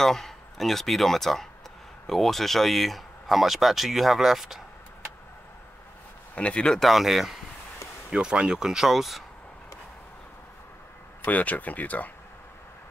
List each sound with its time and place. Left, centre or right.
0.0 s speech: centre
6.3 s speech: centre
6.8 s speech: centre
11.2 s speech: left